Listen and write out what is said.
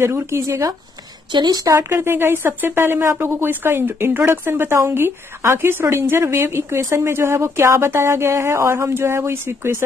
जरूर कीजिएगा। चलिए स्टार्ट करते हैं गाइस। सबसे पहले मैं आप लोगों को इसका इंट्रोडक्शन बताऊंगी, आखिर Schrödinger wave equation में जो है वो क्या बताया गया है और हम जो है वो इस इक्वेशन।